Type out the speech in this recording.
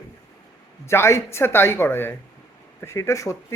যা ইচ্ছা তাই করা যায়। তো সেটা সত্যি।